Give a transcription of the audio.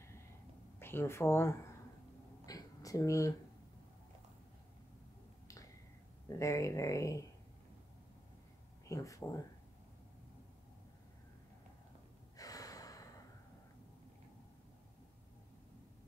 Painful to me. Very, very painful.